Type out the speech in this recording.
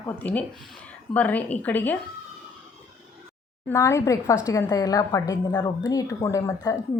ಮಾಡ್ಕೋತೀನಿ. ಬರ್ರಿ ಈ ಕಡೆಗೆ. ನಾಳೆ ಬ್ರೇಕ್ಫಾಸ್ಟಿಗೆ ಅಂತ ಎಲ್ಲ ಪಡ್ಡಿಂದೆಲ್ಲ ರುಬ್ಬಿನಿ ಇಟ್ಟುಕೊಂಡೆ. ಮತ್ತು.